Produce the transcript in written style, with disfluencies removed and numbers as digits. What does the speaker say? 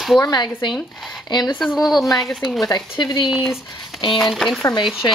Explore magazine, and this is a little magazine with activities and information.